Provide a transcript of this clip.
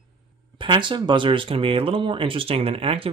Passive buzzers can be a little more interesting than active